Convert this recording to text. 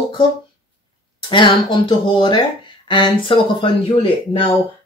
Ook om te horen. En sommige van jullie nou.